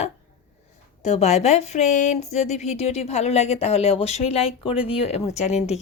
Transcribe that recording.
তো bye bye friends, যদি ভিডিওটি ভালো লাগে তাহলে অবশ্যই লাইক করে দিও এবং চ্যানেলটিকে।